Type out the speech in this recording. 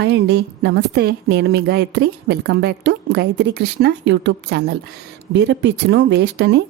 Hi అండి, నమస్తే. నేను మీ Gayatri. Welcome back to Gayatri Krishna YouTube channel. బీరపీచును waste అని